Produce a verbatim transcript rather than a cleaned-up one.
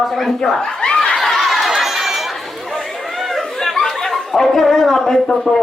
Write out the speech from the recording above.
Sega ni kila. Au kere na me toto.